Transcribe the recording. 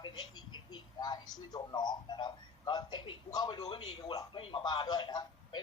เป็นเทคนิคนะชื่อโจมน้องนะครับก็เทคนิคกูเข้าไปดูไม่มีกูหรอกไม่มีหมอปลาด้วยนะครับ